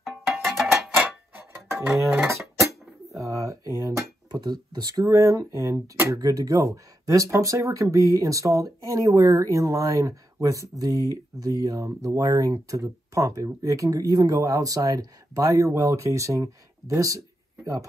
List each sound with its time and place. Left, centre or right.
0.3 s music: centre
0.9 s a sound: right
2.6 s dishes: centre
3.2 s a sound: right
4.3 s speech: right
5.0 s speech: right